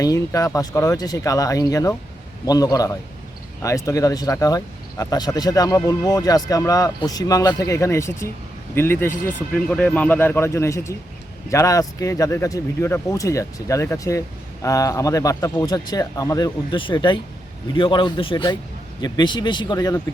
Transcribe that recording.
আইনটা পাশ করা হয়েছে, সেই কালা আইন যেন বন্ধ করা হয়, স্থগিতাদেশ রাখা হয়। আর তার সাথে সাথে আমরা বলবো যে আজকে আমরা পশ্চিমবাংলা থেকে এখানে এসেছি, দিল্লিতে এসেছি, সুপ্রিম কোর্টে মামলা দায়ের করার জন্য এসেছি। যারা আজকে যাদের কাছে ভিডিওটা পৌঁছে যাচ্ছে, যাদের কাছে আমাদের বার্তা পৌঁছাচ্ছে, আমাদের উদ্দেশ্য এটাই, ভিডিও করার উদ্দেশ্য এটাই যে বেশি বেশি করে যেন।